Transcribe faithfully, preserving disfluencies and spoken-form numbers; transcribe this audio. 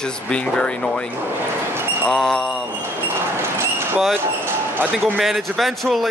Is being very annoying. Um, but I think we'll manage eventually.